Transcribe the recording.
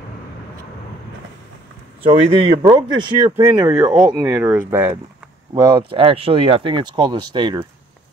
So either you broke the shear pin or your alternator is bad. Well, it's actually, I think it's called a stator.